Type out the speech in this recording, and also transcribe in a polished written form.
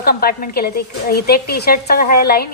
Compartment केलं. इथे एक टी शर्टचा आहे लाईन.